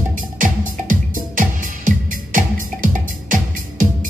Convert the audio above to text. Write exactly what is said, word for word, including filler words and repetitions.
(no speech)